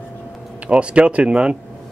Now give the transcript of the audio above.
Oh, skeleton, man.